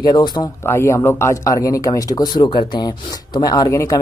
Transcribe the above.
ठीक है दोस्तों, तो आइए हम लोग आज ऑर्गेनिक केमिस्ट्री को शुरू करते हैं। तो मैं ऑर्गेनिक